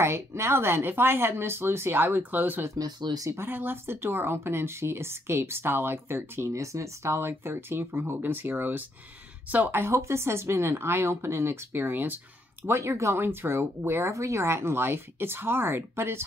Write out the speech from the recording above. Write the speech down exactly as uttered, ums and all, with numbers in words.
Right, now then, if I had Miss Lucy, I would close with Miss Lucy, but I left the door open and she escaped Stalag thirteen. Isn't it Stalag thirteen from Hogan's Heroes? So I hope this has been an eye-opening experience. What you're going through, wherever you're at in life, it's hard, but it's